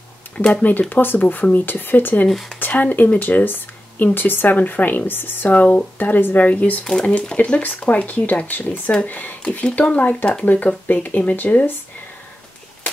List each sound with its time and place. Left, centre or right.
0.4 s speech: left
5.5 s speech: left
7.0 s speech: centre